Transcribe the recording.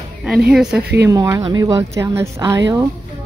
And here's a few more. Let me walk down this aisle.